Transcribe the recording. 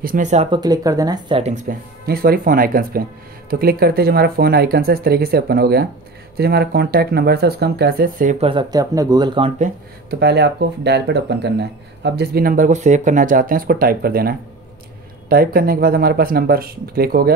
इसमें से आपको क्लिक कर देना है सेटिंग्स पे, नहीं sorry phone icons पे। तो क्लिक करते जो हमारा फ़ोन आइकन्स है इस तरीके से ओपन हो गया। तो जो हमारा कॉन्टैक्ट नंबर है उसको हम कैसे सेव कर सकते हैं अपने गूगल अकाउंट पे, तो पहले आपको dial pad open करना है। अब जिस भी नंबर को सेव करना चाहते हैं उसको टाइप कर देना है। टाइप करने के बाद हमारे पास नंबर क्लिक हो गया।